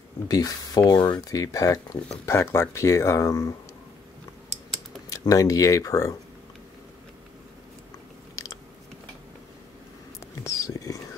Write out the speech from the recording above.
Before the Paclock 90A Pro. Let's see.